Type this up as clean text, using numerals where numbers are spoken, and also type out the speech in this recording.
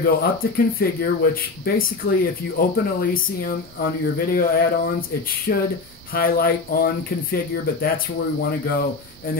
Go up to configure, which basically if you open Alyseum under your video add-ons, it should highlight on configure, but that's where we want to go. And